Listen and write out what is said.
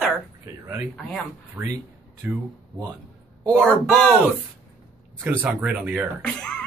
Okay, you ready? I am. 3, 2, 1. Or both. It's going to sound great on the air.